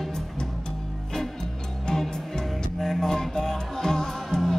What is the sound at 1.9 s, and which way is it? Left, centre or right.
Music, left.